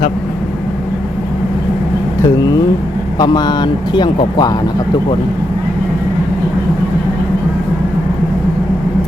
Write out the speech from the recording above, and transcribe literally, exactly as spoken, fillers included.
ครับ ถึงประมาณเที่ยงกว่าๆนะครับทุกคน